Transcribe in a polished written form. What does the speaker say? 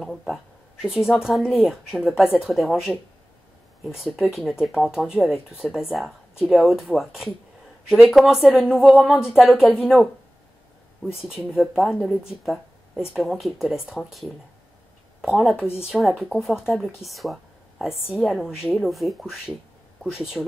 Pas. Je suis en train de lire, je ne veux pas être dérangé. Il se peut qu'il ne t'ait pas entendu avec tout ce bazar. Dis-le à haute voix, crie. Je vais commencer le nouveau roman d'Italo Calvino. Ou si tu ne veux pas, ne le dis pas. Espérons qu'il te laisse tranquille. Prends la position la plus confortable qui soit. Assis, allongé, lové, couché. Couché sur le